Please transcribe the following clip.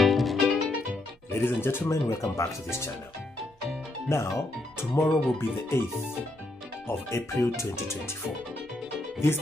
Ladies and gentlemen, welcome back to this channel. Now, tomorrow will be the 8th of April 2024. This